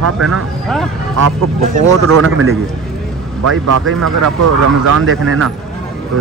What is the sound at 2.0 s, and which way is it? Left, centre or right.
A man's voice, right.